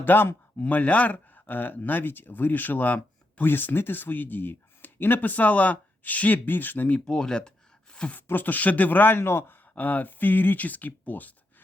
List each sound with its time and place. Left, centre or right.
0.0 s speech: left
0.7 s speech: left
3.4 s speech: left
7.0 s speech: centre
8.1 s speech: left
9.7 s speech: left